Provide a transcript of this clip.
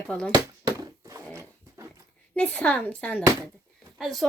Yapalım. Neyse, sen de at hadi. Hadi son.